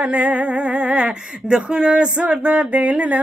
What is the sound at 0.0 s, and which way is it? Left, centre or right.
Female singing, right.